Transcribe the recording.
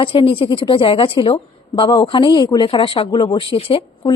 গাছের নিচে কিছুটা জায়গা ছিল, বাবা ওখানেই এই কুলেখাড়া শাকগুলো বসিয়েছে।